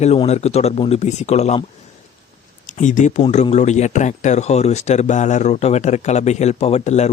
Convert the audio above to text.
ஓனருக்கு தொடர்பு கொண்டு பேசிக்கொள்ளலாம். இதே போன்று உங்களுடைய tractor, harvester, baler, rotavator, கலப்பைகள், power tiller,